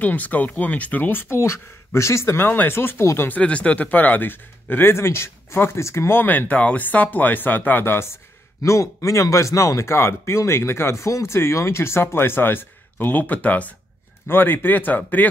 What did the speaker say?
Kaut ko viņš tur uzpūš, bet šis te melnais uzpūtums, redz, es tev te parādīšu, redz, viņš faktiski momentāli saplaisā tādās, nu, viņam vairs nav nekāda, pilnīgi nekāda funkcija, jo viņš ir saplaisājis lupatās. Nu, arī.